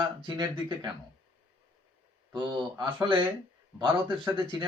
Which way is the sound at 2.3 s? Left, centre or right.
Centre.